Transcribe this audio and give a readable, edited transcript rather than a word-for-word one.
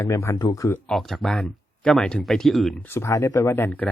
เดิมพัน to คือออกจากบ้าน ก็หมายถึงไปที่อื่น สุภาได้แปลว่าแดนไกล